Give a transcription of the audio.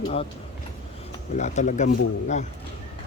At wala talagang bunga.